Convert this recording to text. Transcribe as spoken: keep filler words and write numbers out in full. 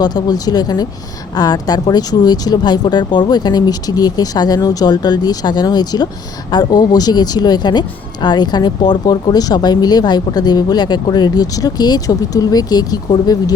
কথা বলছিল এখানে। আর তারপরে শুরু হয়েছিল ভাইফোঁটার পর্ব। এখানে মিষ্টি দিয়ে সাজানো, জল টল দিয়ে সাজানো হয়েছিল, আর ও বসে গেছিলো এখানে। আর এখানে পর পর করে সবাই মিলে ভাইফোঁটা দেবে বলে এক এক করে রেডি হচ্ছিলো, কে ছবি তুলবে, কে কী করবে, ভিডিও।